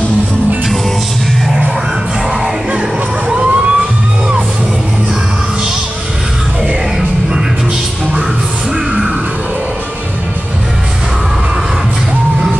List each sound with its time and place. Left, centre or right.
3.3 s emergency vehicle: centre